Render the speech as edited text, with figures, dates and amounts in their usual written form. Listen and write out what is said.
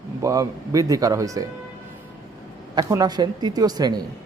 বৃদ্ধি করা হয়েছে। এখন আসেন তৃতীয় শ্রেণী।